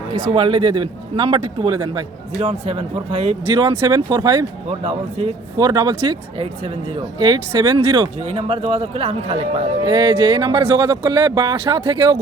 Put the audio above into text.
কিছু বাড়লে দিয়ে দেবেন। নাম্বারটা একটু বলে দেন ভাই। 01745 01745 466 466 870। 870। এই নাম্বারে যোগাযোগ করলে আমি খালেক পাওয়া যাবে। এই যে এই নাম্বারে যোগাযোগ করলে বাসা থেকেও।